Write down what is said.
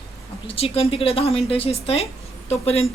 आपलं चिकन तिकडे 10 मिनटं शिजतंय तोपर्यंत.